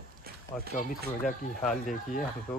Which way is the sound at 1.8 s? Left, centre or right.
Left.